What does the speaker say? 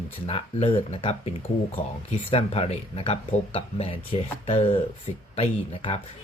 ชนะเลิศนะครับเป็นคู่ของคริสตัลพาเลซนะครับพบกับแมนเชสเตอร์ซิตี้นะครับ